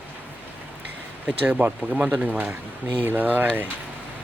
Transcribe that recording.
ไปเจอบอทโปเกมอนตัวหนึ่งมา นี่เลย